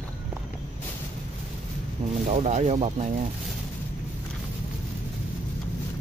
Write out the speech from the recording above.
Mình đổ đỡ vô bọc này nha.